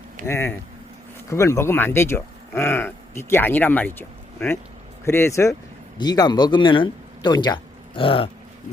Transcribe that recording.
예, 그걸 먹으면 안 되죠. 니게 아니란 말이죠. 예? 그래서 네가 먹으면은 또 이제.